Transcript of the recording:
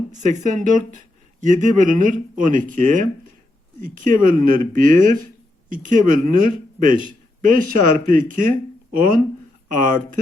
84 7'ye bölünür 12. 2'ye bölünür 1. 2'ye bölünür 5. 5 çarpı 2 10 artı.